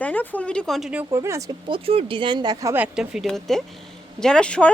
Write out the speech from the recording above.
তাই না? Full video continue করবেন। আজকে প্রচুর ডিজাইন দেখাবো একটা ভিডিওতে। যারা।